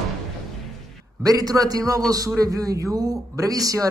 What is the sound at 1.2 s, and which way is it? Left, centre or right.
Speech, right.